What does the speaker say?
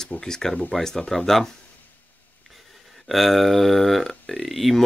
Spółki Skarbu Państwa, prawda? I